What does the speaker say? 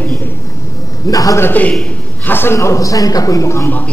है, न हजरत हसन और हुसैन का कोई मुकाम बाकी।